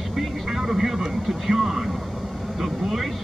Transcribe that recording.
Speaks out of heaven to John. The voice.